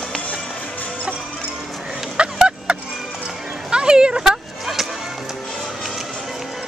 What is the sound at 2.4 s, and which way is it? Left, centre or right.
Music, centre.